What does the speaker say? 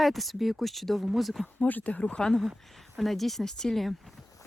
Собі якусь чудову музику, можете гру Хангу, вона дійсно зцілює.